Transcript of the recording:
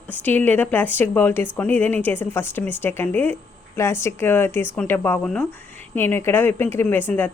Steel లేదా plastic bowl తీసుకోండి. ఇదే నేను చేసిన ఫస్ట్ మిస్టేక్ అండి. ప్లాస్టిక్ తీసుకుంటే బాగుండు. నేను ఇక్కడ విప్పింగ్ క్రీమ్ వేసిన తర్వాత.